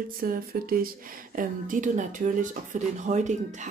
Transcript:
Für dich, die du natürlich auch für den heutigen Tag.